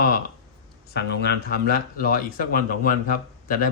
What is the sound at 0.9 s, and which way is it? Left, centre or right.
Speech, left.